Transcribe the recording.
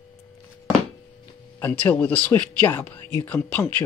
Until with a swift jab you can puncture